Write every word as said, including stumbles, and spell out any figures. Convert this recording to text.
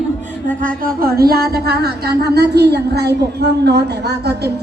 นะคะก็ขออนุญาตนะคะ หากการทำหน้าที่อย่างไรบกพร่องเนาะแต่ว่าก็เต็ม